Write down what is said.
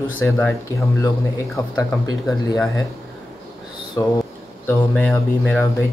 To say that कि हम लोग ने एक हफ़्ता कंप्लीट कर लिया है। तो मैं अभी मेरा वेट।